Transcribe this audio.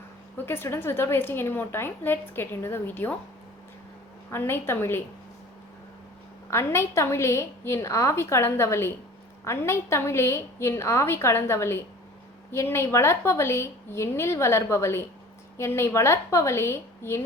Okay students, without wasting any more time, let's get into the video. அன்னை தமிழே. அன்னை தமிழே என் ஆவி கலந்தவளே, அன்னை தமிழே என் ஆவி கலந்தவளே, என்னை வளர்ப்பவளே என்னில் வளர்பவளே, என்னை வளர்ப்பவளே. என்.